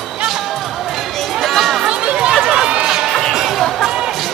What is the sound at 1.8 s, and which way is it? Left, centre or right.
Chatter, right.